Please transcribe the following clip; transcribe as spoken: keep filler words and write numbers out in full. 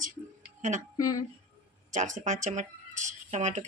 है ना, हम्म। चार से पाँच चम्मच टमाटो।